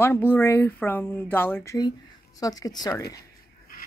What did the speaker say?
One Blu-ray from Dollar Tree, so let's get started.